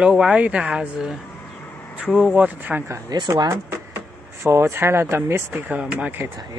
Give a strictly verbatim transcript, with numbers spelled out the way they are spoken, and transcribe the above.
Why it has two water tank? This one for China domestic market.